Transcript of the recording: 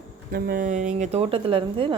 நம்ம எங்கள் தோட்டத்துலேருந்து.